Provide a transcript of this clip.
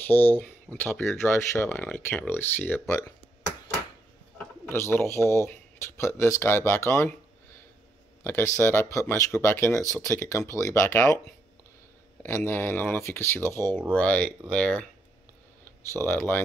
Hole on top of your drive shaft. I know you can't really see it, but there's a little hole to put this guy back on. Like I said, I put my screw back in it, so take it completely back out. And then I don't know if you can see the hole right there. So that lines.